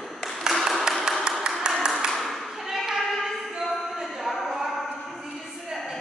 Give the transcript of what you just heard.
Can I have you just go from the dog walk because you just stood at like.